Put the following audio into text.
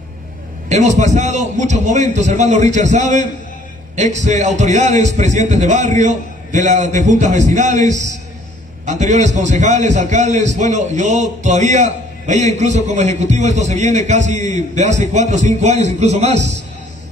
Hemos pasado muchos momentos, hermano Richard sabe, ex autoridades, presidentes de barrio, de juntas vecinales, anteriores concejales, alcaldes. Bueno, yo todavía veía incluso como ejecutivo, esto se viene casi de hace 4 o 5 años, incluso más.